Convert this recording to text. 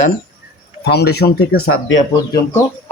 Foundation থেকে ছাদ দেওয়া পর্যন্ত।